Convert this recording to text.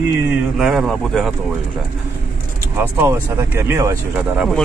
І, мабуть, буде готовий вже. Осталося таке мелочі вже доробити.